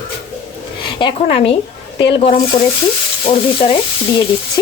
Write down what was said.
এখন আমি তেল গরম করেছি, ওর ভিতরে দিয়ে দিচ্ছি।